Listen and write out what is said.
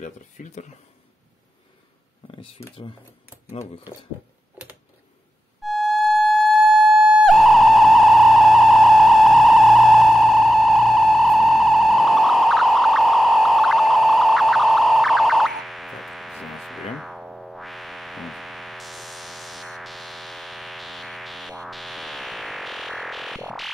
Фильтр, фильтр, а из фильтра на выход. Так, резонанс уберем.